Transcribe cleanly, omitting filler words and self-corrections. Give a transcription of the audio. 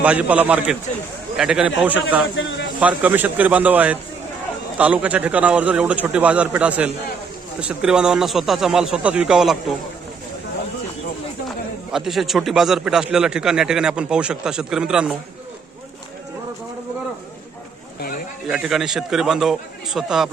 भाजीपाला मार्केट या ठिकाणी पाहू शकता. फार कमी शेतकरी बांधव आहेत. तालुक्याच्या ठिकाणावर जर एवढं छोटी बाजारपेठ असेल तर शेतकरी बांधवांना स्वतःचा माल स्वतःच विकावा लागतो. अतिशय छोटी बाजारपेठ असलेलं ठिकाण या ठिकाणी आपण पाहू शकता शेतकरी मित्रांनो. या ठिकाणी शेतकरी बांधव स्वतः.